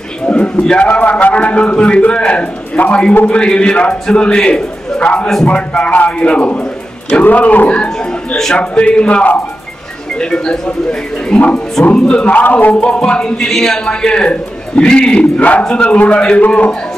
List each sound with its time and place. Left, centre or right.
0.3 s a man's voice: left
12.4 s a man's voice: left